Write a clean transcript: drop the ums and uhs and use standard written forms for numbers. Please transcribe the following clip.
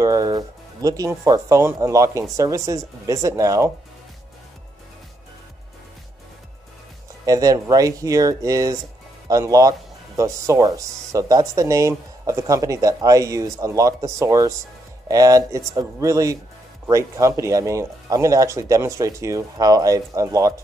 You're looking for phone unlocking services, visit now. And then right here is Unlock the Source. So that's the name of the company that I use, Unlock the Source, and it's a really great company. I mean, I'm going to actually demonstrate to you how I've unlocked